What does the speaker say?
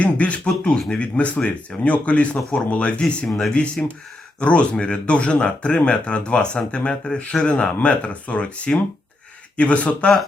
Він більш потужний від мисливця. В нього колісна формула 8 на 8, розміри: довжина 3 метра 2 см, ширина 1,47 м і висота.